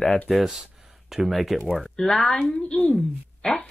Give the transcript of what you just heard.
At this to make it work. Line in.